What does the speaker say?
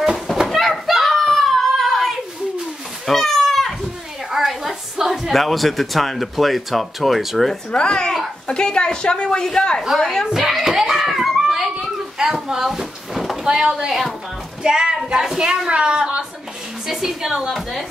Nerf gun! Oh. Terminator. All right, let's slow down. That was at the time to play Top Toys, right? That's right. Okay, guys, show me what you got. All right, William? So this is the play games with Elmo. Play all day Elmo. Dad, we got a camera. Awesome. Sissy's gonna love this.